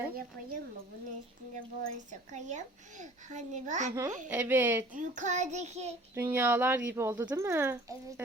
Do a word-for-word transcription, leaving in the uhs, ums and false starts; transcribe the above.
Yapayım mı? Bunun üstüne böyle sokayım. Hani bak Hı hı. Evet. yukarıdaki Dünyalar gibi oldu, değil mi? Evet.